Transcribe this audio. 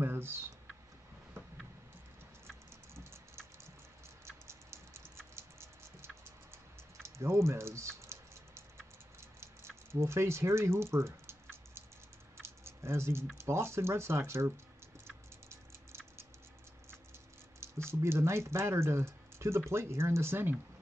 Gomez will face Harry Hooper as the Boston Red Sox are. This will be the ninth batter to the plate here in this inning.